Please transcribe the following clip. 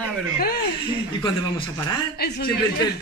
Pero ¿y cuándo vamos a parar? Siempre.